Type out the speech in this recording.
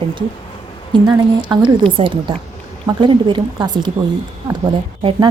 എനിക്ക്. ഇന്നാണെങ്കിൽ അങ്ങനെ ഒരു ദിവസമായിരുന്നു കേട്ടോ. മക്കൾ രണ്ടുപേരും ക്ലാസ്സിലേക്ക് പോയി. അതുപോലെ ഏട്ടനാണെങ്കിൽ.